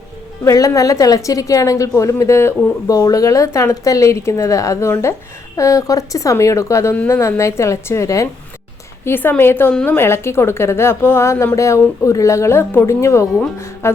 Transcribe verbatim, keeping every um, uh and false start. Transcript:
വെള്ളം നല്ല തിളച്ചിരിക്കുകയാണെങ്കിൽ പോലും ഇത് ബൗളുകൾ തണുത്തല്ലേ ഇരിക്കുന്നത്, അതുകൊണ്ട് കുറച്ച് സമയമെടുക്കും അതൊന്ന് നന്നായി തിളച്ച് വരാൻ. ഈ സമയത്തൊന്നും ഇളക്കി കൊടുക്കരുത്. അപ്പോൾ ആ നമ്മുടെ ആ ഉരുളകൾ പൊടിഞ്ഞു പോകും.